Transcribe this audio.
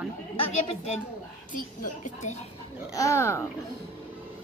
Oh, yep, it's dead. See, look, it's dead. Oh.